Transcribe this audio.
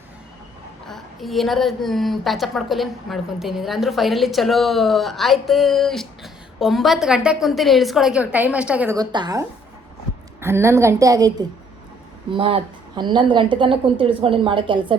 ಏನಾರ ಪ್ಯಾಚಪ್ ಮಾಡ್ಕೊಲೇನು ಮಾಡ್ಕೊತೀನಿ ಅಂದ್ರೆ ಫೈನಲಿ ಚಲೋ ಆಯ್ತು. ಇಷ್ಟು 9 ಗಂಟೆಗೆ ಕುಂತೀನಿ ಇಳಿಸ್ಕೊಳಕ್ಕೆ. ಇವಾಗ ಟೈಮ್ ಎಷ್ಟಾಗ್ಯದ ಗೊತ್ತಾ? 11 ಗಂಟೆ ಆಗೈತಿ. ಮತ್ತು 11 ಗಂಟೆ ತನಕ ಕುಂತು ಇಳಿಸ್ಕೊಂಡಿನಿ, ಮಾಡೋ ಕೆಲಸ.